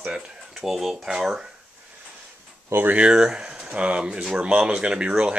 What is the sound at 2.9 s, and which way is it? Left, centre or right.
Speech, centre.